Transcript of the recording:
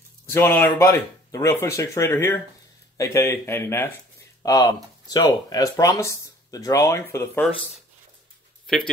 What's going on, everybody? The Real Fishstick Trader here, aka Andy Nash. So, as promised, the drawing for the first $50.